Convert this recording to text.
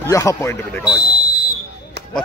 यहाँ पॉइंट मिलेगा भाई।